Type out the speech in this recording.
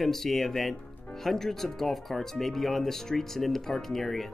FMCA event, hundreds of golf carts may be on the streets and in the parking areas.